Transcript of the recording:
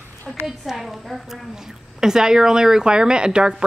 A good saddle, a dark brown one. Is that your only requirement? A dark